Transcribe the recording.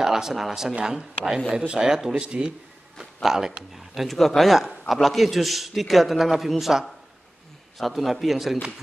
Alasan-alasan yang lain, yaitu saya tulis di takleknya. Dan juga banyak, apalagi juz 3 tentang Nabi Musa. Satu nabi yang sering.